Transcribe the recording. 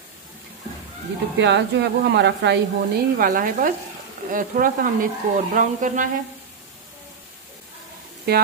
जी तो प्याज जो है वो हमारा फ्राई होने ही वाला है, बस थोड़ा सा हमने इसको और ब्राउन करना है। प्याज।